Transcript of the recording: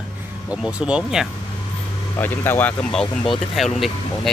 Bộ combo số 4 nha. Rồi chúng ta qua combo tiếp theo luôn đi. Bộ này.